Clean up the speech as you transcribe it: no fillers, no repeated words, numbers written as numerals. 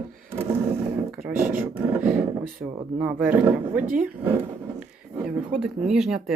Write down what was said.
Краще, щоб ось одна верхня в воді. І виходить нижня теж.